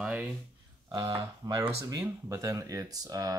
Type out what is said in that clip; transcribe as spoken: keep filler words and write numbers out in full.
My uh, my roasted bean, but then it's uh,